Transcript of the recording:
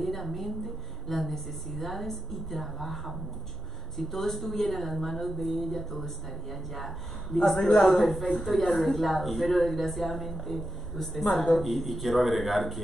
Verdaderamente las necesidades y trabaja mucho. Si todo estuviera en las manos de ella, todo estaría ya listo, arreglado, perfecto y arreglado. Pero desgraciadamente usted sabe. Y quiero agregar que